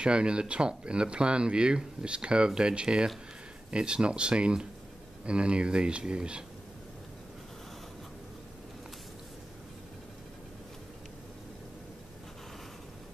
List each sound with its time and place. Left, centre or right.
0.0 s speech: centre